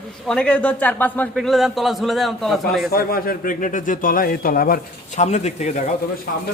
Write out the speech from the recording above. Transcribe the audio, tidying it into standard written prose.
অনেকে ধর 4-5 মাস প্রেগনেন্ট যান, তলা ঝুলে যায়, তলা ঝুলে গেছে। 5-6 মাসের প্রেগনেন্টের যে তলা, এই তলা। আবার সামনের দিক থেকে দেখাও, তবে সামনে।